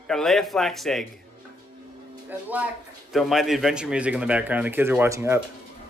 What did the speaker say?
Gotta lay a flax egg. Good luck. Don't mind the adventure music in the background. The kids are watching Up.